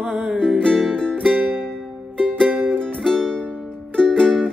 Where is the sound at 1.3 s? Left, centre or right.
Right.